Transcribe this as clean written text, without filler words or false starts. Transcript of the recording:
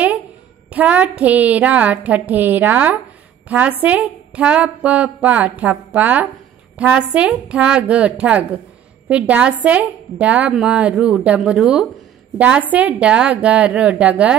ठठेरा ठठेरा, ठा से ठपपा ठप्पा, ठा से ठग ठग। फिर डा से डमरू डमरू, डा से डगर डगर।